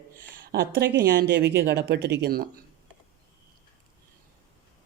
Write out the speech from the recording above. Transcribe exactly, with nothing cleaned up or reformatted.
അത്രയ്ക്ക് ഞാൻ രവിക്ക് കടപ്പെട്ടിരിക്കുന്നു.